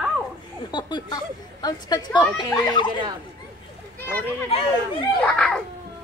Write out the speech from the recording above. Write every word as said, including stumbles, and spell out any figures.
No, no. I'm just Okay, get out. Already na.